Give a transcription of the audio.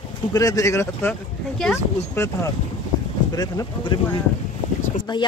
फुकरे देख रहा था। क्या? उस पे था, फुकरे था ना, फुकरे मूवी। भैया।